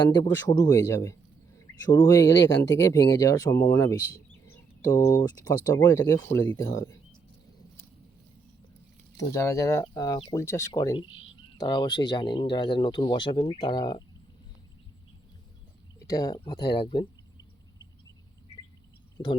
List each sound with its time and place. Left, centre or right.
0.1 s speech: centre
3.8 s bird: centre
5.0 s speech: centre
9.1 s speech: centre
16.0 s speech: centre
19.2 s speech: centre